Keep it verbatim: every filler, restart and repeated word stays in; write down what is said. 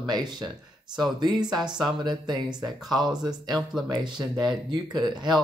Inflammation. So these are some of the things that causes inflammation that you could help.